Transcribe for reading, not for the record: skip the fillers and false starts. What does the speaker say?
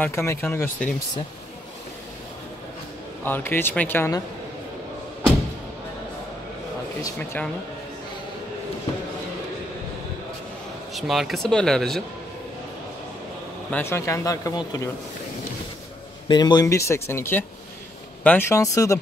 Arka mekanı göstereyim size. Arka iç mekanı. Arka iç mekanı. Şimdi arkası böyle aracın. Ben şu an kendi arkama oturuyorum. Benim boyum 1.82. Ben şu an sığdım.